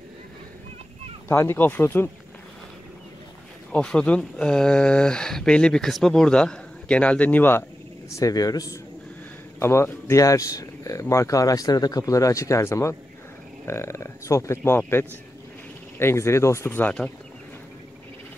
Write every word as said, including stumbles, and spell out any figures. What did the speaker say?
Pendik Offroad'un Offroad'un eee, belli bir kısmı burada. Genelde Niva seviyoruz. Ama diğer marka araçlara da kapıları açık her zaman. Eee, sohbet, muhabbet. En güzeli dostluk zaten.